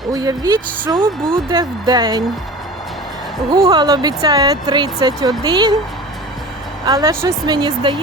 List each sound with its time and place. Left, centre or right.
0.1 s speech: centre
3.5 s speech: centre
6.8 s speech: centre